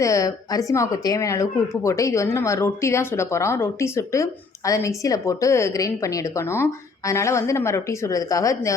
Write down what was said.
அரிசி மாவுக்கு தேவையான அளவுக்கு உப்பு போட்டு இது வந்து நம்ம ரொட்டி தான் சுட போகிறோம். ரொட்டி சுட்டு அதை மிக்சியில் போட்டு கிரைண்ட் பண்ணி எடுக்கணும். அதனால் வந்து நம்ம ரொட்டி சுடுறதுக்காக இந்த.